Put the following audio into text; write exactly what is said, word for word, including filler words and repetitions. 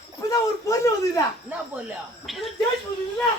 இப்பதான் ஒரு பொருள் வந்துதா. என்ன பொருள்? ஜெயிச்சு வந்துதுல.